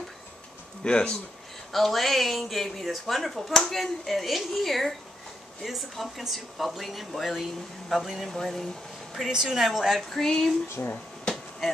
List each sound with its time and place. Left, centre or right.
0.8 s speech: centre
1.7 s speech: centre
8.3 s speech: centre
9.3 s speech: centre
11.3 s a sound: centre